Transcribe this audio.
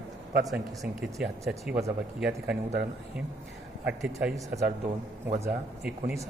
पाच अंकी संख्येची हातच्याची वजाबाकी. या ठिकाणी उदाहरण आहे 48,002 वजा 19.